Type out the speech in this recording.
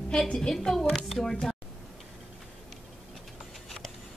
Head to InfoWarsStore.com.